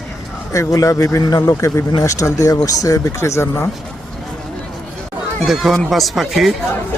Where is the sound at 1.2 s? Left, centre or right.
Left.